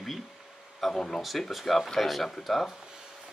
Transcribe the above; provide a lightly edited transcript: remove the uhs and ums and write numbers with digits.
Avant de lancer, parce qu'après c'est un peu tard.